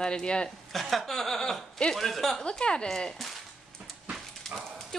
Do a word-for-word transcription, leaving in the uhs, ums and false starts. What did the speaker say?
That idiot. It, What is it? Look at it.